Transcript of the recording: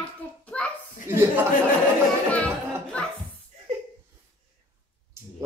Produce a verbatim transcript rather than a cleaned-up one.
Pas. Ja. Pas.